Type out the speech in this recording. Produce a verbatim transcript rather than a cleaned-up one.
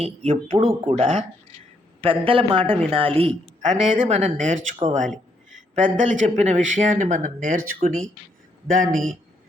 ఎప్పుడూ కూడా పెద్దల మాట వినాలి అనేది మనం నేర్చుకోవాలి. పెద్దలు చెప్పిన విషయాన్ని మనం నేర్చుకుని దాన్ని.